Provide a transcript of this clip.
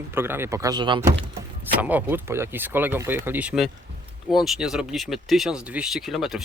Programie pokażę Wam samochód, po jaki z kolegą pojechaliśmy. Łącznie zrobiliśmy 1200 km.